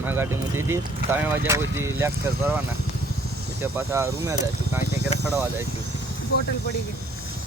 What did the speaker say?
આ ગાડી મૂકી દીધી. 3 વાગ્યા સુધી લેક્ચર કરવાના, પછી પાછા રૂમે જઈશું, કાંઈ ક્યાંક રખડવા જઈશું. બોટલ પડી ગઈ.